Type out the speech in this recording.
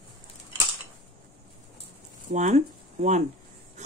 1 1।